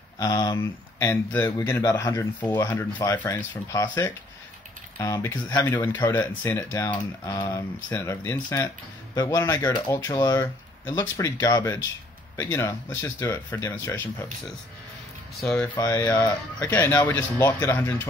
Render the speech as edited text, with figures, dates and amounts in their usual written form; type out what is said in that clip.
And we're getting about 104, 105 frames from Parsec, because it's having to encode it and send it down, send it over the internet. But why don't I go to ultra low? It looks pretty garbage, but you know, let's just do it for demonstration purposes. So if I, okay, now we're just locked at 120.